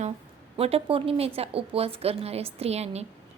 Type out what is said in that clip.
वटपौर्णिमेचा उपवास करणाऱ्या स्त्रियांनी.